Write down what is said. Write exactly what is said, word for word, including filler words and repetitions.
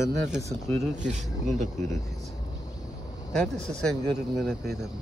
Sen neredesin? Kuyruğu kesik. Bunun da kuyruğu kesik. Neredesin sen, görünmüyorsun epeyden.